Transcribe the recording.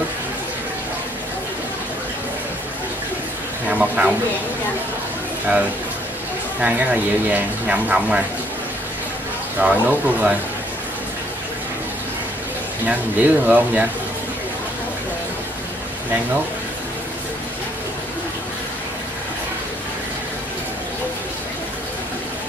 Ngậm một họng. Ừ. Ăn rất là dịu dàng, ngậm họng rồi. Rồi nuốt luôn rồi. Nhanh dữ không vậy? Đang nuốt.